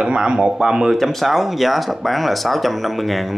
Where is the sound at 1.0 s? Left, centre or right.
Centre.